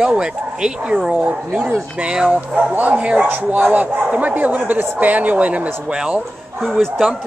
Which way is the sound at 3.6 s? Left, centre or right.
Right.